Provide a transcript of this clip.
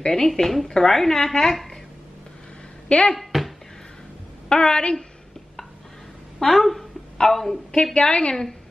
If anything, Corona hack. Yeah. Alrighty. Well, I'll keep going and